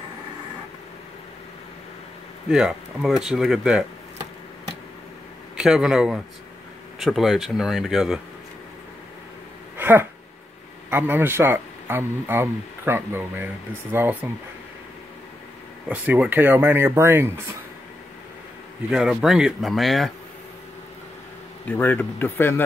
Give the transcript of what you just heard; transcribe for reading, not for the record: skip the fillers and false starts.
Yeah, I'm gonna let you look at that. Kevin Owens, Triple H in the ring together. Ha! I'm in shock. I'm crunk though, man. This is awesome. Let's see what KOMania brings. You gotta bring it, my man. Get ready to defend that.